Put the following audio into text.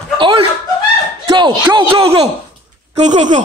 Oh, go, go, go, go. Go, go, go.